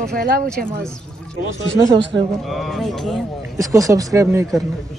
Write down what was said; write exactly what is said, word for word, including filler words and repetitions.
इसने सब्सक्राइब करना, नहीं किया। इसको सब्सक्राइब नहीं करना।